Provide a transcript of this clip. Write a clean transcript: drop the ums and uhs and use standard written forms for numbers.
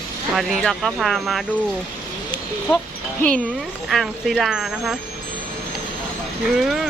วันนี้เราก็พามาดู คกหินอ่างศิลานะคะ